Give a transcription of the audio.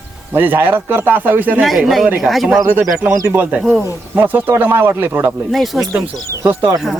म्हणजे जाहिरात करता असा विषय नाही काही, बरोबर आहे का? अजिबात. तुम्हाला रिझल्ट भेटला म्हणून तुम्ही बोलताय. हो. मला स्वस्त वाटलं, माय वाटलंय प्रोडक्ट आपलं? नाही, स्वस्त. एकदम स्वस्त. स्वस्त वाटलं ना?